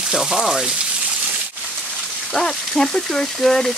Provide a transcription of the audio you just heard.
So hard. But temperature is good.